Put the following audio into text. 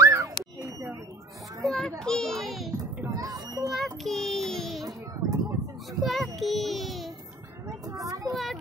Squawky! Squawky! Squawky! Squawky!